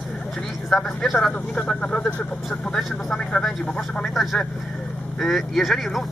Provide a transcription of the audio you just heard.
Czyli zabezpiecza ratownika tak naprawdę przed podejściem do samej krawędzi, bo proszę pamiętać, że jeżeli